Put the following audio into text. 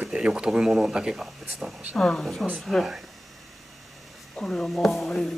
くてよく飛ぶものだけが映ったのかもしれないと思います。そうですね。はい。これはまあいい。